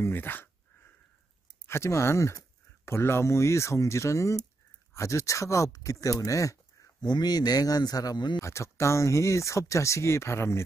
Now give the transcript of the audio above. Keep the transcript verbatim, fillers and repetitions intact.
하지만 벌나무의 성질은 아주 차갑기 때문에 몸이 냉한 사람은 적당히 섭취하시기 바랍니다.